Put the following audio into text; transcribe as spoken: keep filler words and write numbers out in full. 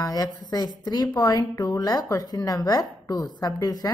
Exercise three point டூவில் question number two subdivision.